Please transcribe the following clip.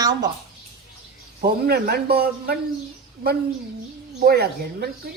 าวบ่ ผมนั่นมันบ่อยากเห็นมันคือ